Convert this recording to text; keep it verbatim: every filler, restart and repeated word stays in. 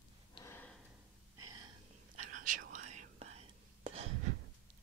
And I'm not sure why, but.